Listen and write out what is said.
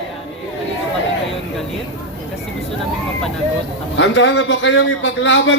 Nandito kami ngayon galit kasi gusto namin mapanagot ang Handa na ba kayong ipaglaban?